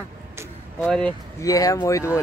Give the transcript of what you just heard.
और ये है मोहित बोल।